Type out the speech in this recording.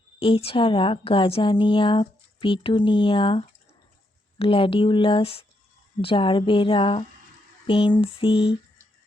এছাড়া gazania, petunia, gladiolus, gerbera, pansy.